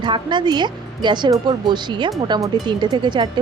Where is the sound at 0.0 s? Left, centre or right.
Centre.